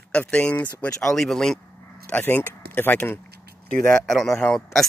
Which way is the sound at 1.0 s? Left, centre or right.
Centre.